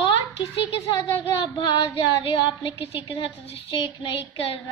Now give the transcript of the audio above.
और किसी के साथ अगर आप बाहर जा रहे हो, आपने किसी के साथ शेक नहीं करना।